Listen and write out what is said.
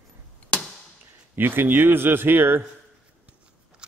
You can use this here.